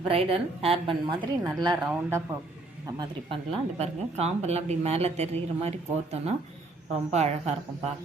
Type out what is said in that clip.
Bridal hair பன் மாதிரி நல்லா ரவுண்டாக இந்த மாதிரி பண்ணலாம். இது பாருங்கள், காம்பெல்லாம் அப்படி மேலே தெரிகிற மாதிரி கோத்தோன்னா ரொம்ப அழகாக இருக்கும் பார்க்க.